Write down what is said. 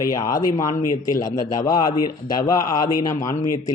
ஆதி மான்மியத்தில், அந்த தவ ஆதீன மான்மியத்தில்.